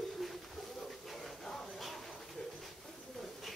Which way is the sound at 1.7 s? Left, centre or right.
Centre.